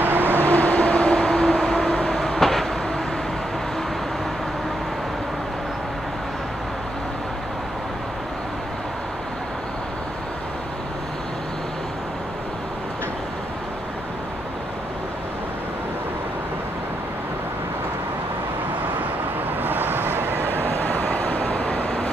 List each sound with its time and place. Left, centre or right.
0.0 s vehicle: right
0.5 s vehicle: left
2.0 s train: centre
19.6 s vehicle: right
20.6 s vehicle: left